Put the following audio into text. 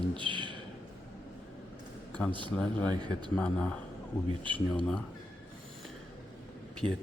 Kanclerza i hetmana uwieczniona.